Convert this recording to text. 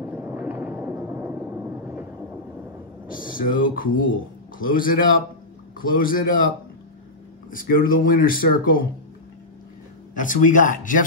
So cool. Close it up. Close it up. Let's go to the winner's circle. That's what we got. Jeff.